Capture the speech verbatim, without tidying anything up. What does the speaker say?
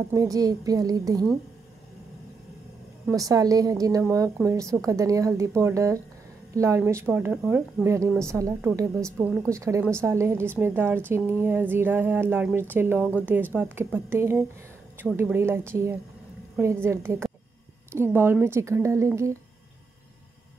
में जी एक प्याली दही। मसाले हैं जी नमक, मिर्च, सूखा धनिया, हल्दी पाउडर, लाल मिर्च पाउडर और बिरयानी मसाला to table spoon. कुछ खड़े मसाले हैं जिसमें दालचीनी है, ज़ीरा है, लाल मिर्चें, लौंग और तेज़पात के पत्ते हैं, छोटी बड़ी इलायची है और एक जर्दे का। एक बाउल में चिकन डालेंगे।